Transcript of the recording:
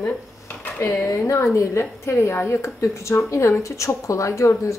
Naneyle tereyağı yakıp dökeceğim. İnanın ki çok kolay. Gördüğünüz